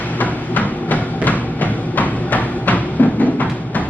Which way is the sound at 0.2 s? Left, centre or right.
Left.